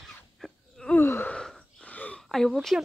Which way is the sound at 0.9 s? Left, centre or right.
Left.